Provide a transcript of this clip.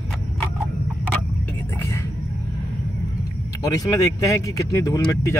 ये देखिए, और इसमें देखते हैं कि कितनी धूल मिट्टी।